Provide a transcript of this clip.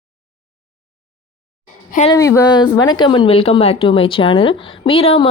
Hello viewers, வணக்கம் and welcome back to my channel. Meera.